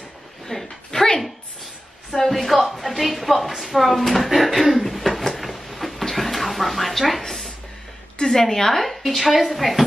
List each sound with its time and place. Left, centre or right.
0.5 s speech: centre
2.1 s a sound: centre
8.2 s speech: centre